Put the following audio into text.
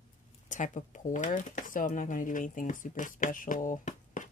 type of pour, so I'm not going to do anything super special.